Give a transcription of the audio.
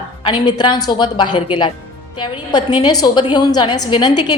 आणि मित्रांसोबत बाहेर गेला. त्यावेळी पत्नीने सोबत घेऊन जाण्यास विनंती केली.